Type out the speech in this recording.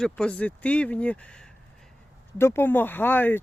Позитивні, допомагають.